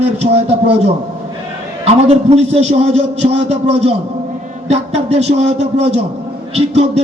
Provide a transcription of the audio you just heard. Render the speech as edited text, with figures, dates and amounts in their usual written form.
সহায়তা প্রয়োজন, আমাদের পুলিশের সহায়তা প্রয়োজন, ডাক্তারদের সহায়তা প্রয়োজন, শিক্ষকদের।